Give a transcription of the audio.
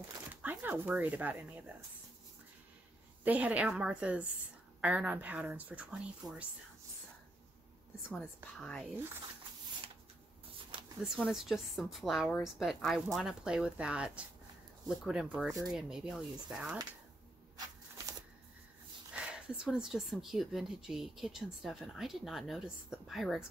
I'm not worried about any of this. They had Aunt Martha's iron-on patterns for 24 cents. This one is pies. This one is just some flowers, but I want to play with that liquid embroidery and maybe I'll use that. This one is just some cute vintagey kitchen stuff, and I did not notice the Pyrex.